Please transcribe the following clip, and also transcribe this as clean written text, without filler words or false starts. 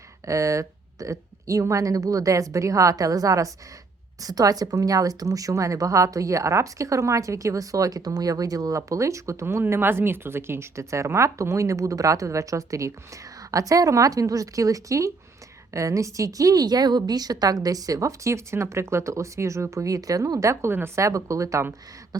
І у мене не було де зберігати, але зараз ситуація помінялась, тому що у мене багато є арабських ароматів, які високі, тому я виділила поличку, тому нема змісту закінчити цей аромат, тому і не буду брати в 26 рік. А цей аромат, він дуже такий легкий, нестійкий, я його більше так десь в автівці, наприклад, освіжую повітря, ну, деколи на себе, коли там на